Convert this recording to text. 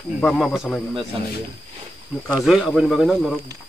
ba ma bachanai ba. Bachanai ba. Kajei aboni bagwi no norok.